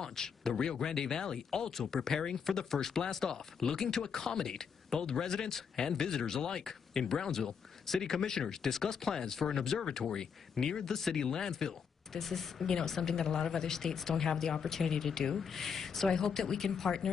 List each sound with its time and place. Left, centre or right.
0.0 s speech: centre
3.2 s speech: left
3.6 s speech: centre
12.2 s speech: centre